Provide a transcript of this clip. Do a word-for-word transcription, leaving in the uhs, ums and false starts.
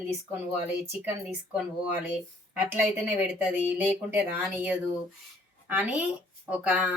తీసుకొని పోవాలి, చికెన్ తీసుకొని పోవాలి, అట్లయితేనే పెడుతుంది, లేకుంటే రానియ్యదు అని ఒక.